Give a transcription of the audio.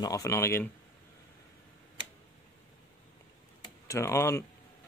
It off and on again. Turn it on.